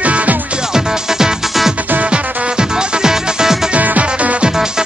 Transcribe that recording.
(no speech)